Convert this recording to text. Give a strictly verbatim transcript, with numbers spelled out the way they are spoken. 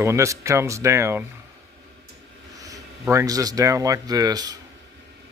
When this comes down, brings this down like this.